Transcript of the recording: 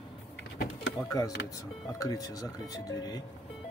Показывается открытие-закрытие дверей.